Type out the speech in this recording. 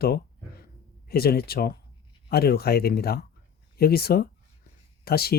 도 회전했죠. 아래로 가야 됩니다. 여기서 다시.